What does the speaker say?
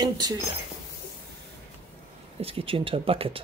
Let's get you into a bucket.